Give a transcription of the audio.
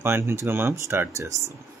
Point నుంచి కూడా మనం స్టార్ట్ చేస్తాం.